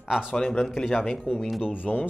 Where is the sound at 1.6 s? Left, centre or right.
Left.